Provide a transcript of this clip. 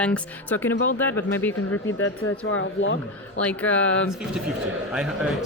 Thanks talking about that, but maybe you can repeat that to our vlog. Like It's 50-50. I